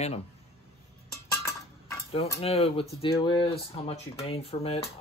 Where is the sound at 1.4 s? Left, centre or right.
Centre.